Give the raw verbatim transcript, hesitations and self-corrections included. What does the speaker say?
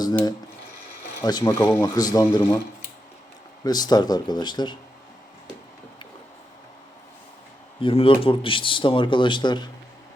Açma, kapama, hızlandırma ve start arkadaşlar. yirmi dört volt dişli sistem arkadaşlar.